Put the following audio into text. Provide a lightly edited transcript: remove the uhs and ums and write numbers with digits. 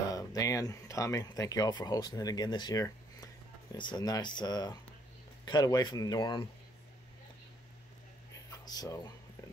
Dan, Tommy, thank you all for hosting it again this year. It's a nice cut away from the norm. So.